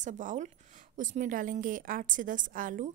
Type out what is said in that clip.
सा बाउल, उसमें डालेंगे 8 से 10 आलू।